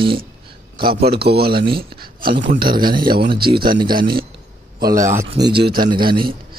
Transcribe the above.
కాపాడుకోవాలని అనుకుంటారు. కానీ యవ్వన జీవితాన్ని కానీ వాళ్ళ ఆత్మీయ జీవితాన్ని కానీ.